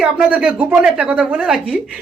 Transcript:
আপনাদেরকে গোপনে একটা কথা বলে রাখি।